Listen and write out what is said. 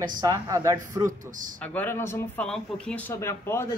Começar a dar frutos. Agora nós vamos falar um pouquinho sobre a poda.